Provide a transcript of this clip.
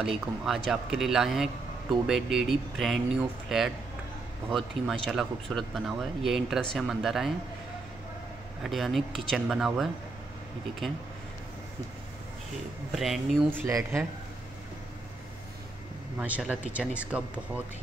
वालेकुम। आज आपके लिए लाए हैं 2 bed DD brand new flat, बहुत ही माशाल्लाह खूबसूरत बना हुआ है। ये इंट्रेंस से हम अंदर आए हैं, अडियानी किचन बना हुआ है। ये देखें, ये brand new flat है माशाल्लाह। किचन इसका बहुत ही।